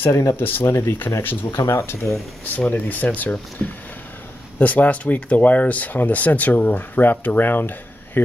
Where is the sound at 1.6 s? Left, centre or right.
Left.